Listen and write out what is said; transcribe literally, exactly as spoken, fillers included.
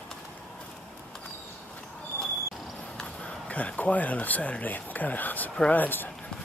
Kind of quiet on a Saturday. I'm kind of surprised.